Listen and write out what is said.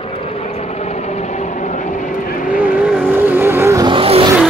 (no speech)